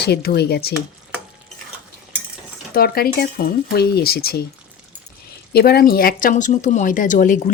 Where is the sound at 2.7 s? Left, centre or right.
Left.